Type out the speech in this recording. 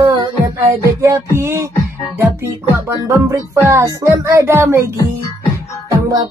Ngan ai bet ya pi. Da phi kwah ban bam breakfast ngan ai da Maggi. Tang ba.